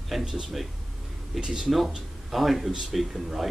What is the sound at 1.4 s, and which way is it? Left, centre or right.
Speech, centre.